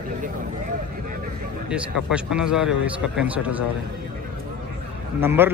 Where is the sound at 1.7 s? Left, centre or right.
Centre.